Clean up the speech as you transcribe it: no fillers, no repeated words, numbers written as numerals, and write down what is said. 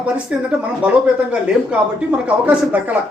పరిస్థితి ఏంటంటే మనం బలోపేతంగా లేము కాబట్టి మనకు అవకాశం దక్కల.